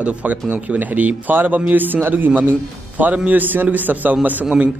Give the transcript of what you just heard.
ꯑꯗꯨ ꯐꯥꯒꯠꯄ ꯉꯝꯈꯤꯕꯅꯤ ꯍꯥꯏꯔꯤ। ꯐꯥꯔꯕ ꯃꯤꯑꯣꯏꯁꯤꯡ ꯑꯗꯨꯒꯤ ꯃꯃꯤꯡ, ꯐꯥꯔꯕ ꯃꯤꯑꯣꯏꯁꯤꯡ ꯑꯗꯨꯒꯤ ꯆꯞ ꯆꯥꯕ ꯃꯁꯛ ꯃꯃꯤꯡ।